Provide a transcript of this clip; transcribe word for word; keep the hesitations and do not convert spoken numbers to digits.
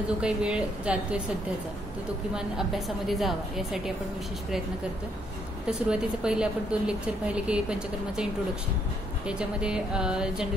जो काही वेळ जातो आहे सध्याचा, तो तो किमान अभ्यासामध्ये जावा यासाठी आपण विशेष प्रयत्न करतो आहे. तर सुरुवातीचे पहिले आपण दोन लेक्चर पाहिले की पंचकर्माचं इंट्रोडक्शन, याच्यामध्ये जनरल.